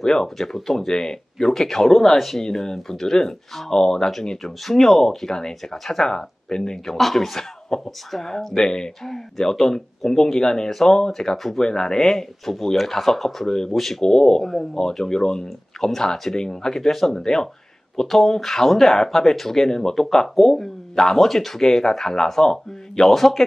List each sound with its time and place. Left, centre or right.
0.0 s speech: centre
2.1 s speech: centre
2.4 s speech: left
7.0 s speech: centre; by 10.7 s left
11.3 s speech: centre
11.6 s speech: left
18.0 s speech: centre
20.5 s a sound: centre
21.2 s speech: centre